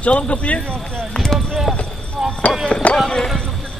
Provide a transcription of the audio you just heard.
Açalım kapıyı.